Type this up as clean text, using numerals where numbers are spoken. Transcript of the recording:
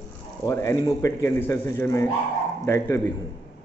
और Animo Pet Care Research Centre में director भी हूँ।